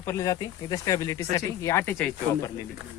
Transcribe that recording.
वापरली जाते एकदा स्टॅबिलिटीसाठी, ही 48ची वापरलेली.